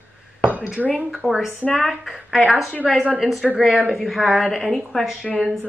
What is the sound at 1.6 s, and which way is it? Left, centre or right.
Speech, left.